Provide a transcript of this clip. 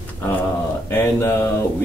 And we